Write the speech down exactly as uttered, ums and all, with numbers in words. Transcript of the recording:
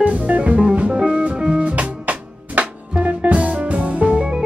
(no speech)